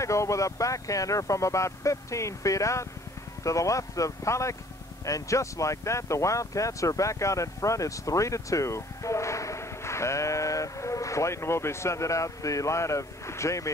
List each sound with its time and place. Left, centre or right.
0.0 s speech: left